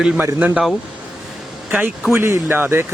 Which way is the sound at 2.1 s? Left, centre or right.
Right.